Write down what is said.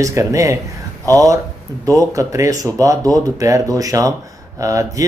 करने हैं और 2 कतरे सुबह, 2 दोपहर, 2 शाम।